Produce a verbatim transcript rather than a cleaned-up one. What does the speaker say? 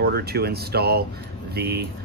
Order to install the